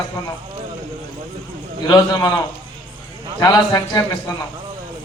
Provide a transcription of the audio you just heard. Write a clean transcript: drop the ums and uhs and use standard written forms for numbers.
చేస్తున్నాం. ఈరోజు మనం చాలా సంక్షేమం ఇస్తున్నాం.